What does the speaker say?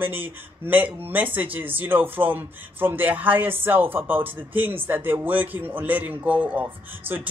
many messages, you know, from their higher self about the things that they're working on letting go of. So